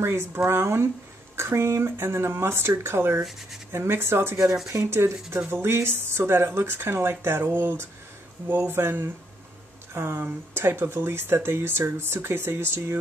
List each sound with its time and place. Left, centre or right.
0.0 s speech: right
1.8 s speech: right
8.7 s speech: right